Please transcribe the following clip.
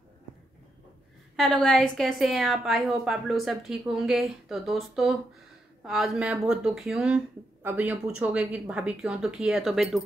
Hello guys, कैसे हैं आप? I hope आप लोग सब ठीक होंगे। तो दोस्तों, आज मैं बहुत दुखी हूँ। अब यूँ पूछोगे कि भाभी क्यों दुखी है, तो भाई दुखी।